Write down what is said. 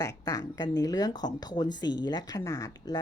ตกต่างกันในเรื่องของโทนสีและขนาดและ